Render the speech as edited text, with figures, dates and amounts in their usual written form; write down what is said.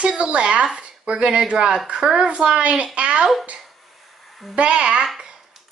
To the left, we're going to draw a curved line out, back,